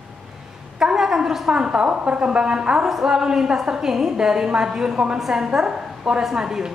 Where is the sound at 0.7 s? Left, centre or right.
Centre.